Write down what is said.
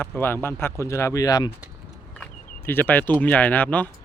ระหว่างบ้านพักคนชราบุรีรัมย์ ที่จะไปตูมใหญ่นะครับเนาะ